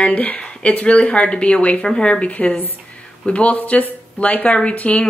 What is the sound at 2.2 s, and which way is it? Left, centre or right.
A woman's voice, left.